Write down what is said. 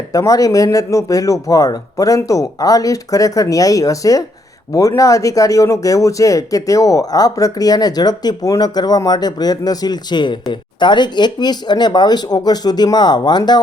તમારી મહેનતનું પહેલું ફળ. પરંતુ આ લિસ્ટ ખરેખર ન્યાયી હશે? બોર્ડના અધિકારીઓનું કહેવું છે કે તેઓ આ પ્રક્રિયાને ઝડપથી પૂર્ણ કરવા માટે પ્રયત્નશીલ છે. તારીખ 21 અને 22 ઓગસ્ટ સુધીમાં વાંધા.